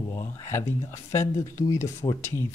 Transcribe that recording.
Having offended Louis XIV.